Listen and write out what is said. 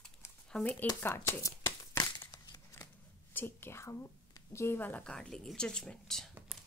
हमें एक कार्ड चाहिए। ठीक है, हम यही वाला कार्ड लेंगे, जजमेंट।